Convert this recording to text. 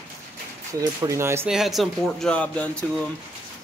So they're pretty nice. They had some port job done to them.